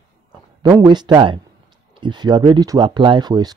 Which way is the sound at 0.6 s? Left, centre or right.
Centre.